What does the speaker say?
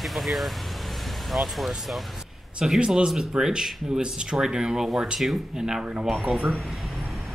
People here are all tourists though. So here's Elizabeth Bridge. It was destroyed during World War II, and now we're going to walk over.